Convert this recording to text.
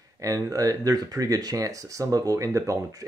And there's a pretty good chance that some of it will end up on